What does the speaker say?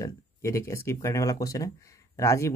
ये देखिए स्किप करने वाला क्वेश्चन है। राजीव।